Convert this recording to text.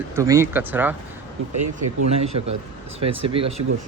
तुम्ही कचरा कुठेही फेकू नाही शकत. स्पेसिफिक अशी गोष्ट.